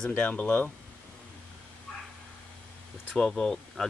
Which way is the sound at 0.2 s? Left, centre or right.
Left.